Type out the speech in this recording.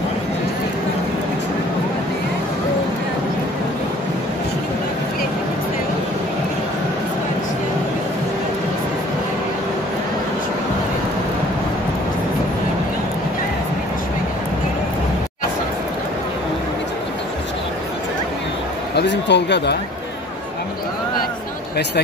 Ha bizim Tolga da. Bəstəkar.